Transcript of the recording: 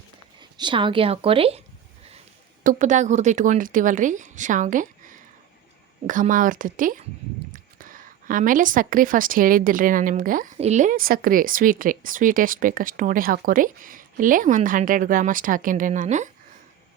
ಶಾವಿಗೆ ಹಾಕೋರಿ. ತುಪ್ಪದಾಗ ಹುರಿದು ಇಟ್ಕೊಂಡಿರ್ತೀವಲ್ಲ ರೀ ಶಾವಿಗೆ, ಘಮ ಬರ್ತೈತಿ. ಆಮೇಲೆ ಸಕ್ಕರೆ ಫಸ್ಟ್ ಹೇಳಿದ್ದಿಲ್ಲ ರೀ ನಾನು ನಿಮ್ಗೆ. ಇಲ್ಲಿ ಸಕ್ಕರೆ ಸ್ವೀಟ್ ರೀ, ಸ್ವೀಟ್ ಎಷ್ಟು ಬೇಕಷ್ಟು ನೋಡಿ ಹಾಕೋರಿ. ಇಲ್ಲೇ ಒಂದು 100 ಗ್ರಾಮ್ ಅಷ್ಟು ಹಾಕೀನಿ ರೀ ನಾನು.